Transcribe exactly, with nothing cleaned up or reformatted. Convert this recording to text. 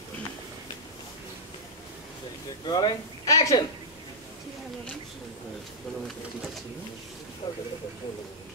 Rolling. Action.